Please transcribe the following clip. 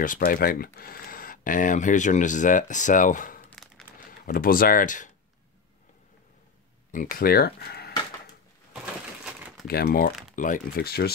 You're spray painting. Here's your nacelle, or the Bussard in clear. Again, more lighting fixtures.